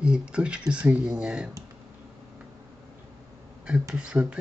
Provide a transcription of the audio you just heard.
И точки соединяем. Это с этой.